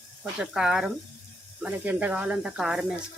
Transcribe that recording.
కొంచెం కారం, మనకి ఎంత కావాలంత కారం వేసుకో.